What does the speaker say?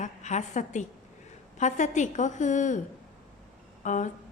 พลาสติก พลาสติกก็คือ